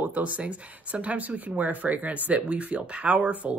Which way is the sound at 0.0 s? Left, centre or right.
Right.